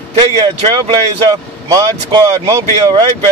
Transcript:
Take it, Trailblazer, Mod Squad, Mobile, right back.